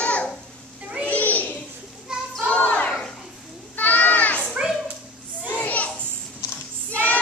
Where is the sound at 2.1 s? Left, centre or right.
Centre.